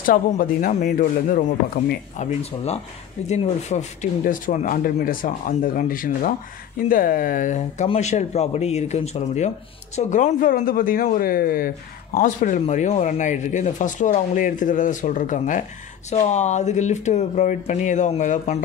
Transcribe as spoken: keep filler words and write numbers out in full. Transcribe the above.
ஸ்டாப்பும் பார்த்திங்கன்னா மெயின் ரோட்லேருந்து ரொம்ப பக்கமே அப்படின்னு சொல்லலாம். வித்தின் ஒரு fifty meters to one hundred meters தான் அந்த கண்டிஷனில் தான் இந்த கமர்ஷியல் ப்ராப்பர்ட்டி இருக்குதுன்னு சொல்ல முடியும். So ground floor வந்து பார்த்திங்கன்னா ஒரு ஹாஸ்பிட்டல் மாதிரியும் ரன் ஆகிட்டு இருக்குது. இந்த ஃபஸ்ட் ஃப்ளோர் அவங்களே எடுத்துக்கிறத சொல்லியிருக்காங்க. ஸோ அதுக்கு லிஃப்ட்டு ப்ரொவைட் பண்ணி ஏதோ அவங்க ஏதோ பண்ணுறாங்க.